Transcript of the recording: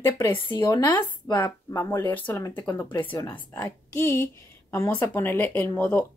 Te presionas, va a moler solamente cuando presionas. Aquí vamos a ponerle el modo.